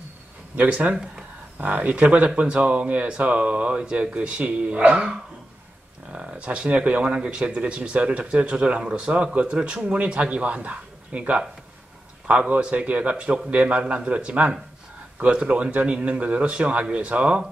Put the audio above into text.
여기서는 이 결과적 본성에서 이제 그 시인은 자신의 그 영원한 객체들의 질서를 적절히 조절함으로써 그것들을 충분히 자기화한다. 그러니까 과거 세계가 비록 내 말은 안 들었지만 그것들을 온전히 있는 그대로 수용하기 위해서.